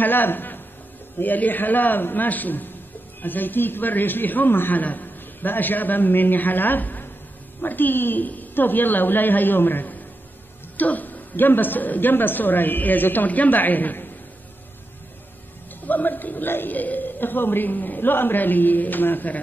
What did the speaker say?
חלב, היה לי חלב משהו, אז הייתי כבר, יש לי חום החלב, באה שאבא ממני חלב, אמרתי, טוב יאללה, אולי היום רק. טוב, גם בצהריים, זאת אומרת גם בערב. טוב, אמרתי, אולי, איך אומרים, לא אמרה לי מה קרה.